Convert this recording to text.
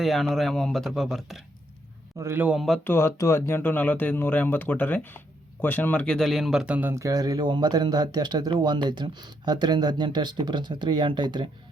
209 ರೂಪಾಯಿ ಬರ್ತದೆ ನೋಡಿರಿ. ಇಲ್ಲಿ 9, 10, 18, 45, 180 ಕೊಟ್ಟಾರೆ. ಕ್ವಶನ್ ಮಾರ್ಕ್ ಇದ್ದಲ್ಲಿ ಏನು ಬರ್ತಂತ ಕೇಳ್ರಿ. ಇಲ್ಲಿ 9ರಿಂದ 10 ಎಷ್ಟು ಐತ್ರಿ? 1 ಐತ್ರಿ. 10ರಿಂದ 18 ಎಷ್ಟು ಡಿಫ್ರೆನ್ಸ್ ಐತ್ರಿ? 8 ಐತ್ರಿ.